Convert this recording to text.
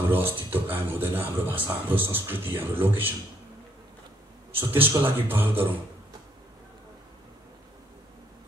हाम्रो अस्तित्व कायम हुँदैन, हाम्रो भाषा, हाम्रो संस्कृति, हाम्रो लोकेसन। सो त्यसको लागि पहल गरौँ।